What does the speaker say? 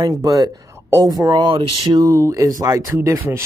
But overall, the shoe is like two different.